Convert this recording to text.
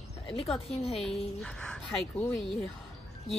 呢個天氣排骨會熱。